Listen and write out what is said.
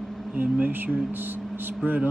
And make sure it's spread.